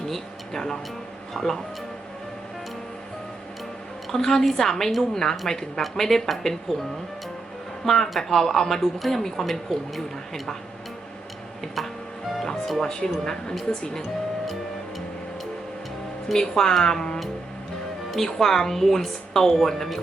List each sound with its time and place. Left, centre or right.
1.3 s music: centre
4.1 s speech: centre
7.9 s speech: centre
11.6 s music: centre
12.8 s speech: centre
13.6 s speech: centre
14.4 s music: centre
16.3 s speech: centre
18.1 s speech: centre